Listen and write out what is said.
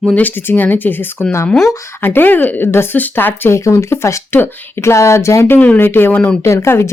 ముందే స్టిచ్చింగ్ అనేది చేసేసుకుందాము. అంటే డ్రెస్ స్టార్ట్ చేయకముందుకి ఫస్ట్ ఇట్లా జాయింటింగ్ యూనిట్ ఏమైనా ఉంటే కనుక అవి.